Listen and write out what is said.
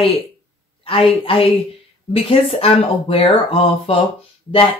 Because I'm aware of that.